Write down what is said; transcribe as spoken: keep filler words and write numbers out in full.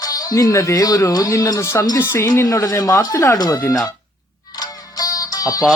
ನಿನ್ನ ದೇವರು ನಿನ್ನನ್ನು ಸಂಧಿಸಿ ನಿನ್ನೊಡನೆ ಮಾತನಾಡುವ ದಿನ. ಅಪ್ಪ.